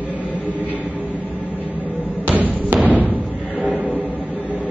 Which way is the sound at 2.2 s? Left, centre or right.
Right.